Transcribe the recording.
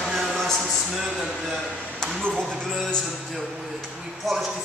Now nice and smooth, and remove all the glues, and we polish the